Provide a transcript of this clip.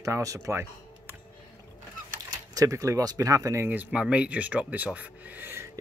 Power supply. Typically what's been happening is my mate just dropped this off.